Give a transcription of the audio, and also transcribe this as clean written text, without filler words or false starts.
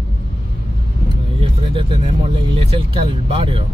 Ahí de frente tenemos la iglesia del Calvario.